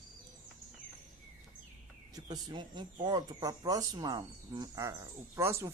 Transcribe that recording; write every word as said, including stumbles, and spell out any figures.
Tipo assim, um, um ponto para a próxima, a, o próximo.